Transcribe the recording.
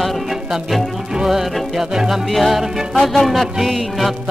También tu suerte ha de cambiar, allá una china.